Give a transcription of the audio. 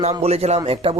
নাম বলেছিলাম, একটা।